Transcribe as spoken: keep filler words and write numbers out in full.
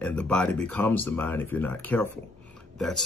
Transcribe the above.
And the body becomes the mind if you're not careful. That's